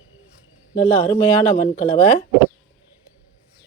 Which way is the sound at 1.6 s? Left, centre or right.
Left.